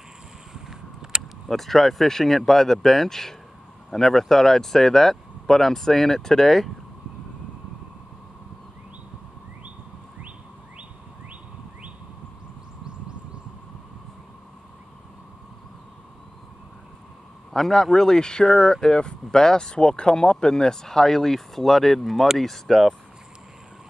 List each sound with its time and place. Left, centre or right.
0.5 s vehicle: centre
1.5 s speech: centre
17.5 s a man's voice: centre